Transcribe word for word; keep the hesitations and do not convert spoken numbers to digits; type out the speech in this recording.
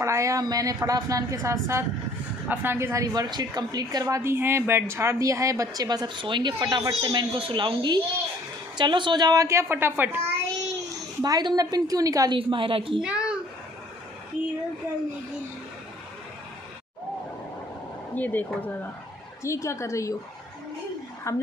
पढ़ाया, मैंने पढ़ा अफनान के साथ साथ। अफनान की सारी वर्कशीट कंप्लीट करवा दी है, बेड झाड़ दिया है, बच्चे बस अब सोएंगे। फटाफट से मैं इनको सुलाऊंगी। चलो सो जाओ आके फटाफट। भाई तुमने पिन क्यों निकाली इस माहिरा की? ये देखो ज़रा, ये क्या कर रही हो? हमने।